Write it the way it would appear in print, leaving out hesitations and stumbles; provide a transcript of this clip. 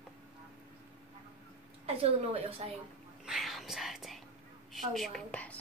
I still don't know what you're saying. My arm's hurting. Stupid Oh wow. person.